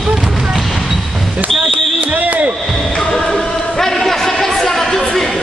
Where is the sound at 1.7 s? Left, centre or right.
Right.